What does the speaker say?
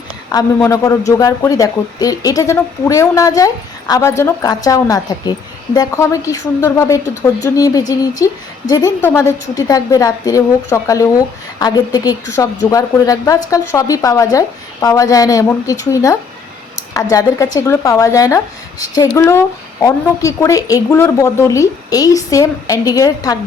আমি মনে করো জোগাড় করি। দেখো তেল এটা যেন পুড়েও না যায়, আবার যেন কাঁচাও না থাকে। দেখো আমি কি সুন্দরভাবে একটু ধৈর্য নিয়ে ভেজে নিয়েছি। যেদিন তোমাদের ছুটি থাকবে, রাত্রিরে হোক সকালে হোক, আগের থেকে একটু সব জোগাড় করে রাখবে। আজকাল সবই পাওয়া যায়, পাওয়া যায় না এমন কিছুই না। আর যাদের কাছে এগুলো পাওয়া যায় না, সেগুলো অন্য কি করে এগুলোর বদলি এই সেম অ্যান্টিগ্রেড থাকবে।